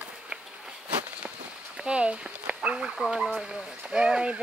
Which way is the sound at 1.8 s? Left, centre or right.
Right.